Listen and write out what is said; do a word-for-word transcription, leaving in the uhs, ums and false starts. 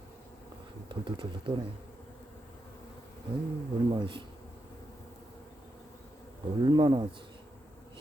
덜덜덜 떠네. 에이, 얼마나, 얼마나.